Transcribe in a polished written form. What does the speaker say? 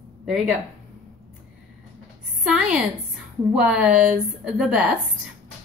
There you go. Science was the best.